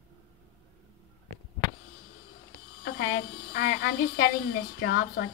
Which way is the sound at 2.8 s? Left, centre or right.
Left.